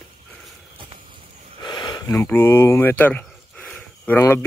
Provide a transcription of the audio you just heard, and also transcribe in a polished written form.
60 meter kurang lebih.